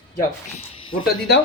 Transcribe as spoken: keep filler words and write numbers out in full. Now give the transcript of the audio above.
যাও, ভোটটা দিয়ে দাও।